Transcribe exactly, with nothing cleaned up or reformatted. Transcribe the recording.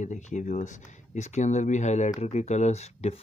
ये देखिए व्यूअर्स, इसके अंदर भी हाइलाइटर के कलर्स।